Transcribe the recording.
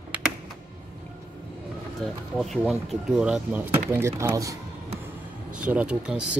Okay, what you want to do right now is to bring it out so that we can see.